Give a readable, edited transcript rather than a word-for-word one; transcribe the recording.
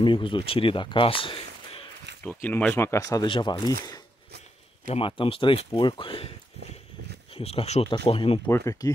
Amigos do Tiro e da Caça, tô aqui no mais uma caçada de javali. Já matamos 3 porcos. E os cachorros tá correndo um porco aqui.